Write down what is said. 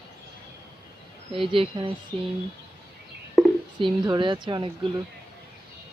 এই যে এখানে সিম সিম ধরে আছে অনেকগুলো।